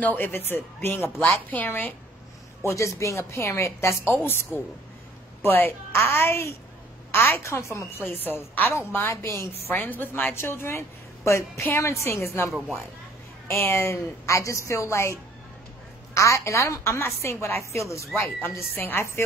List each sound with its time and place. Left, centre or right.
0.0 s a woman's voice: left
2.6 s a woman's voice: left
4.1 s a woman's voice: left
7.4 s a woman's voice: left
8.0 s a woman's voice: left
9.8 s a woman's voice: left
13.5 s a woman's voice: left
16.2 s a woman's voice: left
18.1 s a woman's voice: left